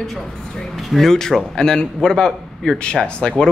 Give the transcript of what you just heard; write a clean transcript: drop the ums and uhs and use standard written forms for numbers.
Neutral. Straight. Neutral. And then what about your chest?